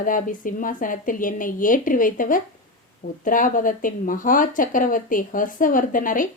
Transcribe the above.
வாதாபி சிம்மாசனத்தில் என்னை ஏற்றி வைத்தவர் உத்தராபதத்தின் மகா சக்கரவர்த்தி ஹர்ஷவர்தனரை.